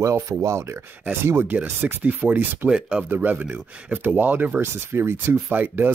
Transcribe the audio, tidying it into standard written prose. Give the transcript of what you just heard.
Well for Wilder, as he would get a 60-40 split of the revenue. If the Wilder versus Fury 2 fight does